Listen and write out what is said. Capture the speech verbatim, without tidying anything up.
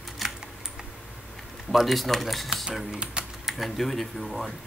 But it's not necessary. You can do it if you want.